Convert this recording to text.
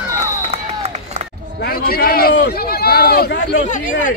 Largo, Carlos, largo, Carlos, sigue.